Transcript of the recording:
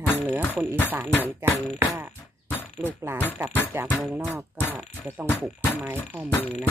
ทางเหนือคนอีสานเหมือนกันถ้า ลูกหลานกลับมาจากเมืองนอกก็จะต้องผูกข้อไม้ข้อมือนะ